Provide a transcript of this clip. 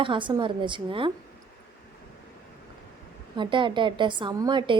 அட்டகாசமாக இருந்துச்சுங்க. அட்ட அட்ட அட்ட செம்ம.